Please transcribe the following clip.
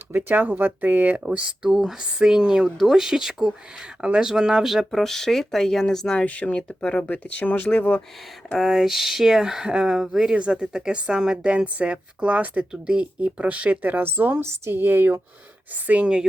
Витягувати ось ту синю дощечку, але ж вона вже прошита, і я не знаю, що мені тепер робити. Чи, можливо, ще вирізати таке саме денце, вкласти туди і прошити разом з тією синьою.